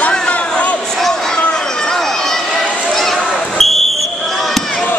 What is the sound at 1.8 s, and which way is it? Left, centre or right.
Run, centre.